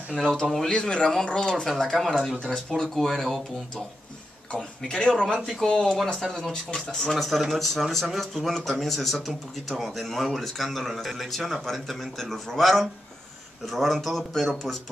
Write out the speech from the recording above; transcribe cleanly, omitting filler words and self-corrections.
En el automovilismo y Ramón Rudolf en la cámara de ultrasportqro.com. Mi querido romántico, buenas tardes, noches, ¿cómo estás? Buenas tardes, noches, amables amigos. Pues bueno, también se desata un poquito de nuevo el escándalo en la selección. Aparentemente los robaron, les robaron todo, pero pues